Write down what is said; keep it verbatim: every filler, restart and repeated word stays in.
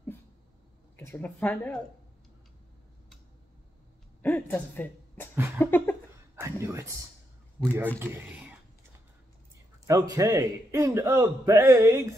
Guess we're gonna find out. It doesn't fit. I knew it. We are gay. Okay, end of bag.